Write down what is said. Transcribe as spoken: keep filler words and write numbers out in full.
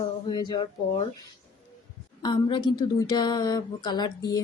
হয়ে যাওয়ার পর আমরা কিন্তু দুইটা কালার দিয়ে।